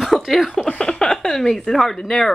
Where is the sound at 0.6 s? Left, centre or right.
Centre.